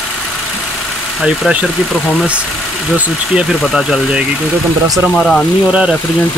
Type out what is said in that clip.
High pressure की performance जो switch की है फिर पता चल जाएगी, क्योंकि कंप्रेसर हमारा ऑन नहीं हो रहा है, रेफ्रिजरेंट।